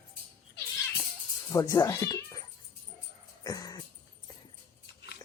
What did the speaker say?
പൊളിച്ചതായിട്ട്.